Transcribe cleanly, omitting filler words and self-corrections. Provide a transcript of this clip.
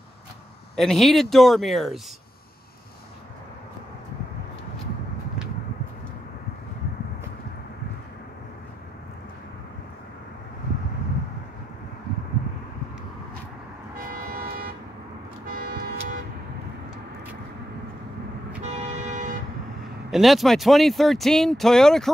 And heated door mirrors. And that's my 2013 Toyota Corolla.